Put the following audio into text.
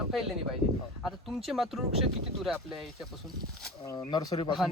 फैलले नाही पाहिजे. आता तुमचे मातृवृक्ष किती दूर आहे आपल्या याच्यापासून? नर्सरीपासून.